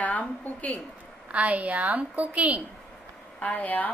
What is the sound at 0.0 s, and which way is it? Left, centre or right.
Speech, left.